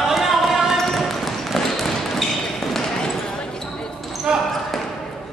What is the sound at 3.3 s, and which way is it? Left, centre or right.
Basketball bounce, left.